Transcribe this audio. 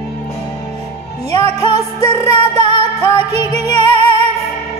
Jaka zdrada, taki gniew.